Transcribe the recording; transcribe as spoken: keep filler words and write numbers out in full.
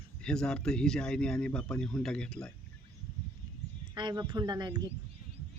ह्याचा अर्थ हिच्या आईने आणि बापाने हुंडा घेतलाय. आई बाप हुंडा नाहीत घेत.